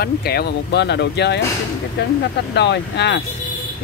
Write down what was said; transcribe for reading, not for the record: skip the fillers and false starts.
Bánh kẹo và một bên là đồ chơi á, cái trứng nó tách đôi ha.